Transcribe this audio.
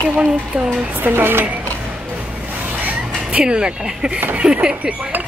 Qué bonito. Está enorme. Tiene una cara.